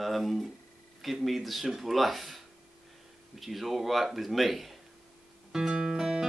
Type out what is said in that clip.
Give Me the Simple Life, which is all right with me.